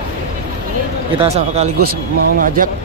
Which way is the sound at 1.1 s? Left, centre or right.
Right.